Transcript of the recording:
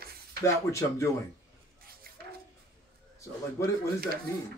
that which I'm doing. So, like, what does that mean?